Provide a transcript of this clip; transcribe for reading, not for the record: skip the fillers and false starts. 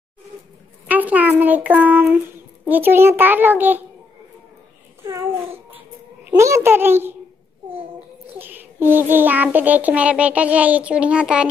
अस्सलाम वालेकुम। ये चूड़ियाँ उतार लोगे? नहीं उतर रही? जी जी, यहाँ पे देखिए मेरा बेटा जो है ये चूड़ियाँ उतारने।